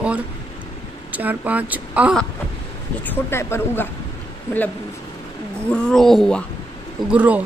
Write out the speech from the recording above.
और 4 5 जो छोटा है पर उगा, मतलब ग्रो हुआ, ग्रो।